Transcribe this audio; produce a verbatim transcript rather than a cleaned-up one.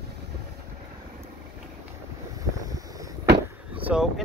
So in